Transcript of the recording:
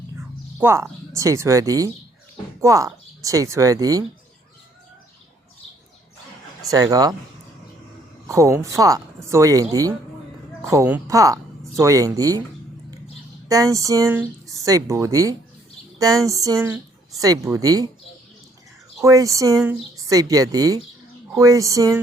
挂ချိတ်ဆွဲသည် 挂ချိတ်ဆွဲသည်။ 下一个，恐怕စိုးရိမ်သည် 恐怕စိုးရိမ်သည်။ 担心စိတ်ပူသည် 担心စိတ်ပူသည်။ 灰心စိတ်ပျက်သည် 灰心。